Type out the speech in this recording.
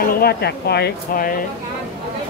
รู้ว่าจากคอย